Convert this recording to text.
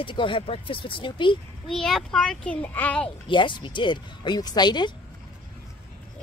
To go have breakfast with Snoopy? We are parking A. Yes, we did. Are you excited?